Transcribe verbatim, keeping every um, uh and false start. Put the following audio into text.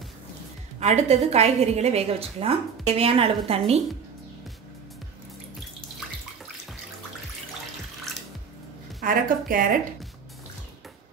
அடுத்தது காய்கறிகளை வேக வச்சுக்கலாம். தேவையான அளவு தண்ணி, அரை கப் கேரட்.